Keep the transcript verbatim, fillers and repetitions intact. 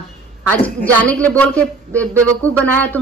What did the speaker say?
आज जाने के लिए बोल के बे- बेवकूफ बनाया तुम।